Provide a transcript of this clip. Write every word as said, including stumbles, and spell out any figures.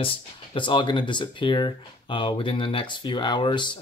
That's all gonna disappear uh, within the next few hours.